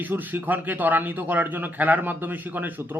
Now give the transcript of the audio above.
শিশুর শিখনকে ত্বরান্বিত করার জন্য খেলার মাধ্যমে শিখনের সূত্র।